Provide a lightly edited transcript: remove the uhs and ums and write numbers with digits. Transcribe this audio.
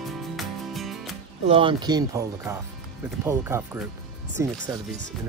Hello, I'm Keen Polakoff with the Polakoff Group, Scenic Sotheby's.